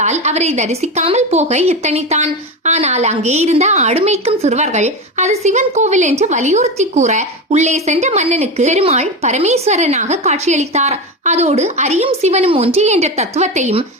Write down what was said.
அவரை தரிசிக்காமல் போக எத்தனித்தான். ஆனால் அங்கே இருந்த ஆடுமைக்கும் சிறுவர்கள் அது சிவன் கோவில் என்று வலியுறுத்தி கூற உள்ளே சென்ற மன்னனுக்கு பெருமாள் பரமேஸ்வரனாக காட்சியளித்தார். அதோடு அரியும் சிவனும் ஒன்று என்ற தத்துவத்தையும்